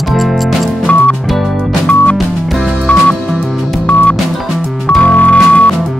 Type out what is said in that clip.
(no speech)